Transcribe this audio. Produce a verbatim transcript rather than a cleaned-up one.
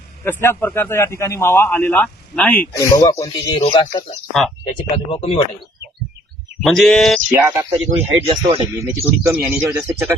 कसल्याच प्रकारचा या ठिकाणी मावा आलेला नाही. आणि मवा कोणते जे रोग असतात ना, हा. त्याचे प्रादुर्भाव कमी वाटायचे. म्हणजे या कापसाची थोडी हाईट जास्त वाटायची, याची थोडी कमी आणि याच्यावर जास्त चका.